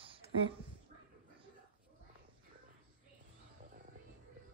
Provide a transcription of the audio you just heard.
Yeah.